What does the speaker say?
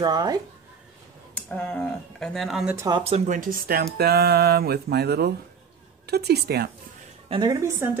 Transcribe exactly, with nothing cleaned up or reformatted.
Dry. Uh, and then on the tops, I'm going to stamp them with my little Tootsie stamp. And they're gonna be sent